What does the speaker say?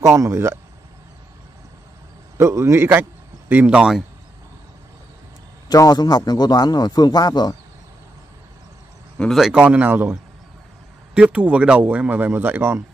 Con là phải dạy, tự nghĩ cách tìm tòi, cho xuống học nhà cô Toán rồi, phương pháp rồi, nó dạy con như nào rồi, tiếp thu vào cái đầu ấy mà về mà dạy con.